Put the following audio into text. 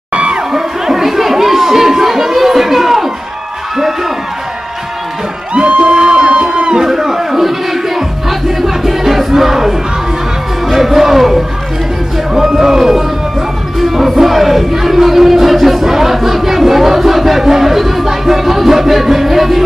They can't hear shit. Turn the music up. Let's go. Turn it up. Turn it up. Let's go. Let go. Go. Go.